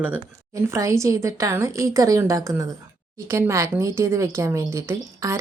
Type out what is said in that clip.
Chicken fry ചെയ്തിട്ടാണ് ഈ കറി ഉണ്ടാക്കുന്നത്. ചിക്കൻ മാഗ്നേറ്റ് ചെയ്ത് വെക്കാൻ വേണ്ടിയിട്ട് 1/2